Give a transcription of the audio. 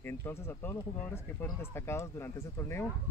Entonces a todos los jugadores que fueron destacados durante ese torneo,